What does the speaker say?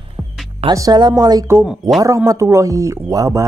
Assalamualaikum warahmatullahi wabarakatuh.